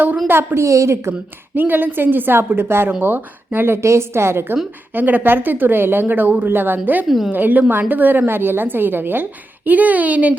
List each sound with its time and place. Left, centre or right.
0.3 s a woman's voice: right
1.5 s a woman's voice: right